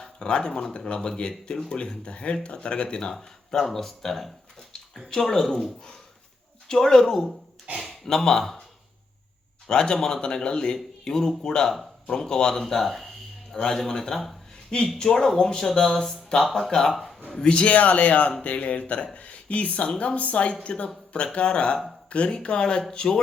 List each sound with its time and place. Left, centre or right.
0.0 s speech: left
3.2 s speech: centre
9.6 s speech: centre
12.6 s a sound: centre
13.6 s speech: centre
16.9 s a sound: centre
17.4 s speech: left